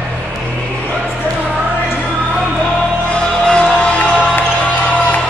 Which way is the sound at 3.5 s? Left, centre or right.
Left.